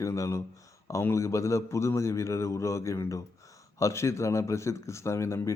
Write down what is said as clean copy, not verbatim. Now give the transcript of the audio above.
இருந்தாலும் அவங்களுக்கு பதிலாக புதுமுக வீரரை உருவாக்க வேண்டும். ஹர்ஷித் ராணா, பிரசித் கிருஷ்ணாவை நம்பி.